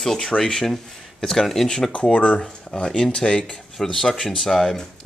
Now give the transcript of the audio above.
Filtration. It's got an 1.25 inch intake for the suction side.